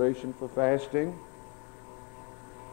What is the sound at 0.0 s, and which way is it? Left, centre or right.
Speech, centre.